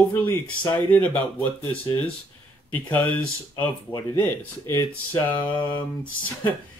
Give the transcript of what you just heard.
Overly excited about what this is because of what it is. It's